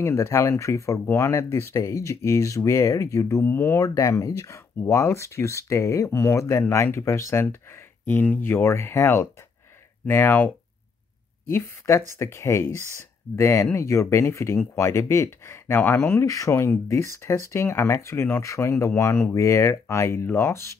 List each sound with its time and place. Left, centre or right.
0.0 s speech: left
3.5 s speech: left
3.8 s speech: left
8.1 s speech: left
16.3 s speech: left